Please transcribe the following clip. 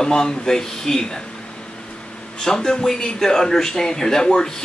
Among the heathen. Something we need to understand here. That word